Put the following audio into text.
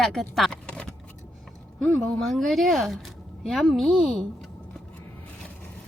Ke tak? Bau mangga dia. Yummy.